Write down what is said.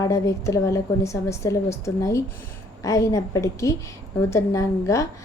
వ్యక్తుల వల్ల కొన్ని సమస్యలు వస్తున్నాయి. అయినప్పటికీ నూతనంగా.